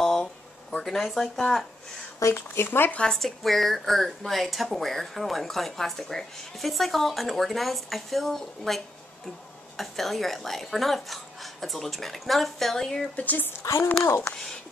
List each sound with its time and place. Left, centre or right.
0.0 s a sound: centre
0.8 s speech: centre
2.3 s speech: left
3.1 s speech: centre
13.1 s a woman's voice: left
14.2 s speech: centre